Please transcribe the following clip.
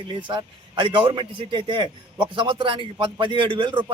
లేదు సార్. అది government seat అయితే ఒక సంవత్సరానికి 17,000 రూపాయలు.